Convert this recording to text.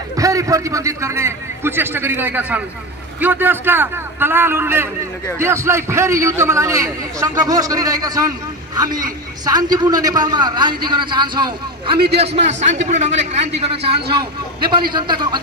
फेरि प्रतिबन्धित गर्ने कुचेष्टा गरिरहेका छन्। यो देशका दलालहरूले देशलाई फेरि युद्धमा लाने शङ्खघोष गरिरहेका छन्। हामी शान्तिपूर्ण नेपालमा राजनीति गर्न चाहन्छौँ। हामी देशमा शान्तिपूर्ण ढङ्गले क्रान्ति गर्न चाहन्छौँ। नेपाली जनताको।